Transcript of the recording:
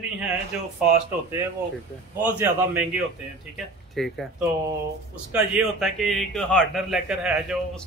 भी हैं जो फास्ट होते हैं, वो बहुत ज़्यादा महंगे होते हैं, ठीक है। ठीक है। तो उसका ये होता है कि एक हार्डनर लेकर है जो।